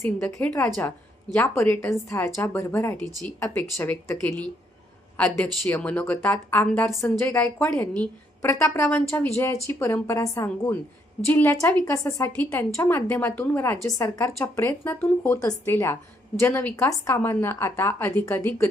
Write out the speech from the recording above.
सिंदखेड राजा या पर्यटन स्थळाच्या भरभराटीची अपेक्षा व्यक्त केली. अध्यक्षीय मनोगतात आमदार संजय गायकवाड यांनी प्रतापरावांच्या विजयाची परंपरा सांगून जिल्ह्याच्या विकासासाठी त्यांच्या माध्यमातून व राज्य सरकारच्या प्रयत्नातून होत असलेल्या जनविकास कामांना आता अधिकाधिक.